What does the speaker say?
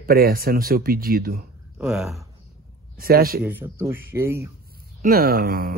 Pressa no seu pedido? Ué, você acha? Eu já tô cheio. Não.